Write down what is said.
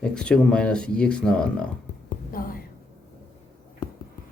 X제곱 마이너스 2x 나와, 안 나와? 나와요.